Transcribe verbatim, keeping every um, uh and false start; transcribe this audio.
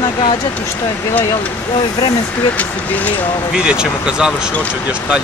Nagađati što je bilo, jel, ovi vremenski uvjeti su bili ovo. Vidjet ćemo kad završi očevid još dalje.